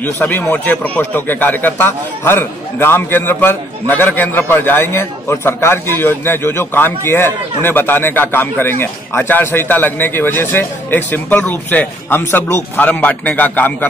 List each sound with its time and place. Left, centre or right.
0.0 s speech: left
12.7 s speech: left